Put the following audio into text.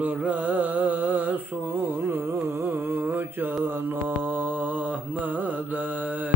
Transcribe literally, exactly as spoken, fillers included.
Resulü Can Ahmet'e.